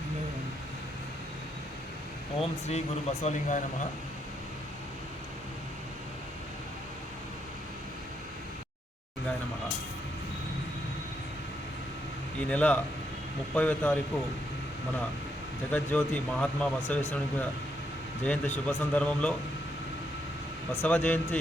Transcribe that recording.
ఓం శ్రీ గురు బసవలింగాయ నమః. లింగాయ నమః. ఈ నెల 30వ తారీఖు మన జగజ్యోతి మహాత్మా బసవేశ్వరుని జయంతి శుభ సందర్భంలో బసవ జయంతి.